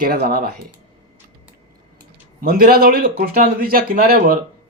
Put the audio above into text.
केला जाणार आहे. मंदिराजवळील कृष्णा नदीच्या किनाऱ्यावर.